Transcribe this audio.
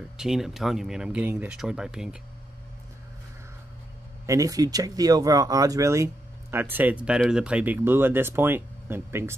13. I'm telling you, man, I'm getting destroyed by pink. And if you check the overall odds, really, I'd say it's better to play Big Blue at this point than pink.